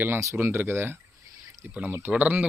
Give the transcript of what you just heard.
எல்லாம் சுருண்டு இருக்குத. இப்போ நம்ம தொடர்ந்து.